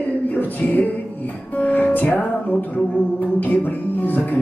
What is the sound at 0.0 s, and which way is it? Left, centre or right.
Music, left.